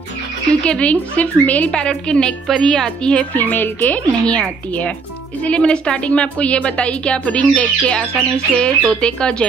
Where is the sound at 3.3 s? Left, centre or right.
Left.